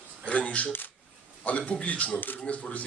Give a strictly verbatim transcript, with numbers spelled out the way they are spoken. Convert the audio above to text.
Раніше, але публічно керівництво Росії.